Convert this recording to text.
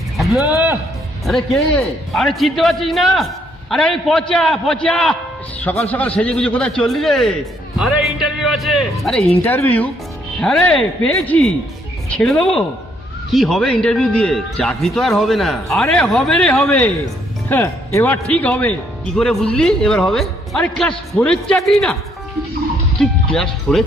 হাবলু। আরে কে? আরে চিনতে পারছিস না? আরে আমি পচা, পচা। সকাল সকাল সেজে গুজে কোথায় চললি রে? আরে ইন্টারভিউ আছে। আরে ইন্টারভিউ? হ্যাঁ রে পেয়েছি, ছেড়ে দেবো। কি হবে ইন্টারভিউ দিয়ে? চাকরি তো আর হবে না। আরে হবে রে হবে, হ্যাঁ, এবার ঠিক হবে। কি করে বুঝলি এবার হবে? আরে ক্লাস ফোরের চাকরি না। তুই ক্লাস ফোরের?